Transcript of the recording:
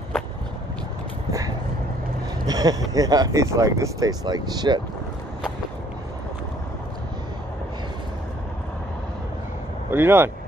Yeah, he's like, this tastes like shit. What are you doing?